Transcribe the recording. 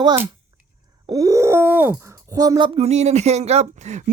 วะ โอ้ ความลับอยู่นี่นั่นเองครับ